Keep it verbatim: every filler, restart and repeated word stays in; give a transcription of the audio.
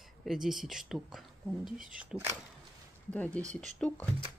десять штук. По-моему, десять штук. Да, десять штук.